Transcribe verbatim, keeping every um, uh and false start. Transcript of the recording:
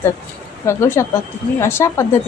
तर बघू शकता तुम्ही अशा पद्धती.